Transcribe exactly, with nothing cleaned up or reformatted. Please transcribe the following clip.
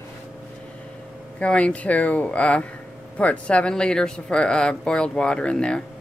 Going to uh, put seven liters of uh, boiled water in there.